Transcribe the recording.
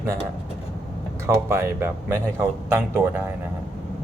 นะฮะ เข้าไปแบบไม่ให้เขาตั้งตัวได้นะฮะ